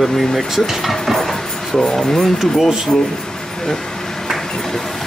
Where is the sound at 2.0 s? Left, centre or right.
Centre.